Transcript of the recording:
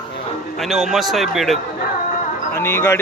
आणि ओमासाहेब बेडग आणि गाडी.